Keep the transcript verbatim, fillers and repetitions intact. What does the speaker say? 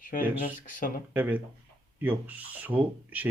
Şöyle biraz kısalım. Evet. Yok. So şey.